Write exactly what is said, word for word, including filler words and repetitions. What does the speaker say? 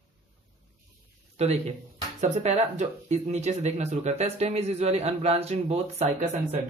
तो देखिए सबसे पहला जो नीचे से देखना शुरू करते हैं, stem is usually unbranched in both Cycas and.